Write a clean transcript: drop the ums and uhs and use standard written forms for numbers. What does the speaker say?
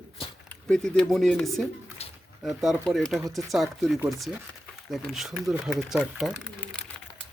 পেতি দিয়ে বনিয়ে নিছে। তারপর এটা হচ্ছে চাক তৈরি করছে। দেখেন সুন্দরভাবে চাকটা।